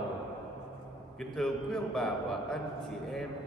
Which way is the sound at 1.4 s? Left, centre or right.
Centre.